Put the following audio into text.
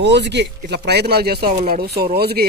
రోజుకి ఇట్లా ప్రయత్నాలు చేస్తూ ఉన్నాడు. సో రోజుకి.